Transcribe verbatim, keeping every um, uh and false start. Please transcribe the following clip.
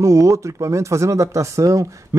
No outro equipamento, fazendo adaptação.